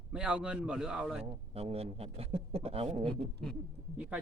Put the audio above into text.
ไม่เอาเงินบ่หรือเอาอะไร เอาเงินครับ เอาเงิน มีค่า